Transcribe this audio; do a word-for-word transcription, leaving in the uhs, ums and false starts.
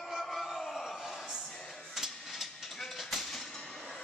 Good.